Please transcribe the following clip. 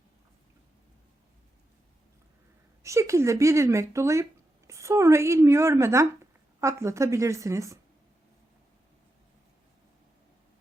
Şu şekilde bir ilmek dolayıp sonra ilmeği örmeden atlatabilirsiniz.